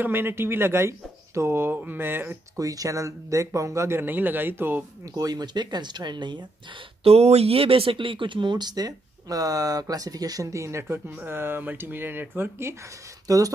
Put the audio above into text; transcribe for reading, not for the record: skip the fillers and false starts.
मैंने टीवी लगाई तो मैं कोई चैनल देख पाऊँगा, अगर नहीं लगाई तो कोई मुझ पर कंस्ट्रेंट नहीं है। तो ये बेसिकली कुछ मोड्स थे, क्लासिफिकेशन थी network, multimedia network की। तो दोस्तों।